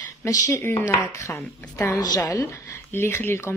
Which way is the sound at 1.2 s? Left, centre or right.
Left.